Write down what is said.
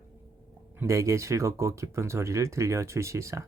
내게 즐겁고 기쁜 소리를 들려주시사.